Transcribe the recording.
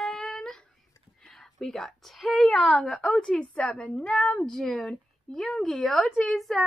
We got Taeyong OT7, Namjoon, Yoongi OT7.